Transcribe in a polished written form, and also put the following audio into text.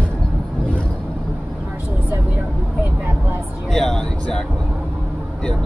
Marshall said we paid back last year. Yeah, exactly. Yeah.